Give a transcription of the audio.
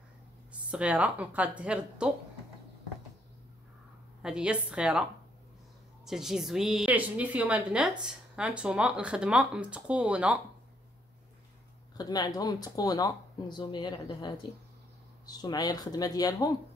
الصغيرة نقاد غير الضو، هذه هي الصغيرة تتجي زوين. عجبني فيهم البنات، ها نتوما الخدمة متقونه، الخدمة عندهم متقونه. نزومي غير على هذه، شفتوا معايا الخدمة ديالهم.